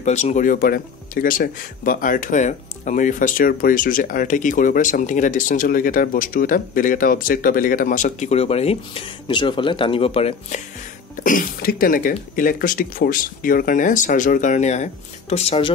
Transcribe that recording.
Repulsion কৰিব পাৰে, ঠিক আছে? বা আৰ্থে, আমি ফাৰ্ষ্ট ইয়েৰত পঢ়িছোঁ যে আৰ্থে কি কৰিব পাৰে, ছামথিং এটা ডিষ্টেঞ্চলৈকে এটা বস্তু এটা বেলেগ এটা অবজেক্ট বা বেলেগ এটা মাছক কি কৰিব পাৰে, সি নিজৰ ফালে টানিব পাৰে। ঠিক তেনেকৈ ইলেক্ট্ৰষ্টেটিক ফ'ৰ্চ কিহৰ কাৰণে আহে? চাৰ্জৰ কাৰণে আহে। তো চাৰ্জৰ।